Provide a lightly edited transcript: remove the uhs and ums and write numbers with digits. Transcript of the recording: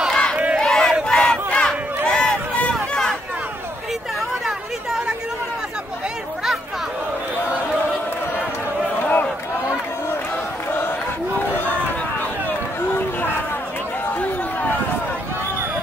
¡Vergüenza! ¡Vergüenza! Grita ahora, grita ahora que luego no vas a poder, frasca.